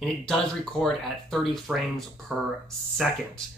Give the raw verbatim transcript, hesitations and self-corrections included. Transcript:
And it does record at thirty frames per second.